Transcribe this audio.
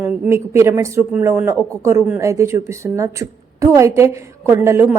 మీకు పిరమిడ్స్ రూపంలో ఉన్న ఒక్కొక్క రూమ్ అయితే చూపిస్తున్నా. చుట్టూ అయితే కొండలు.